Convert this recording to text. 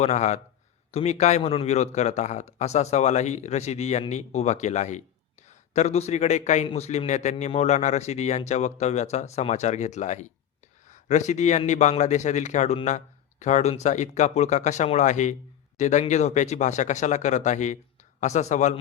आहात? तुम्ही काय म्हणून विरोध करत आहात, असा सवालही रशिदी यांनी उभा केला आहे. तर दुसरीकडे काही मुस्लिम नेत्यांनी मौलाना रशिदी यांच्या वक्तव्याचा समाचार घेतला आहे. रशिदी यांनी बांगलादेशातील खेळाडूंचा इतका पुळका कशामुळे आहे, ते दंगेधोप्याची भाषा कशाला करत आहे, असा सवाल.